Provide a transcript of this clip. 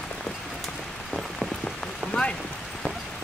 Nai.